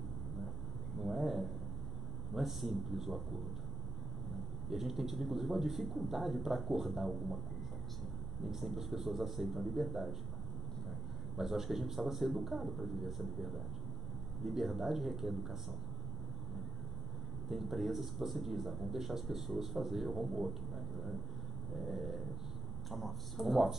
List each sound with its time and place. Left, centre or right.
1.0 s a sound: centre
2.3 s speech: centre
4.6 s a man's voice: centre
8.5 s a man's voice: centre
17.5 s a man's voice: centre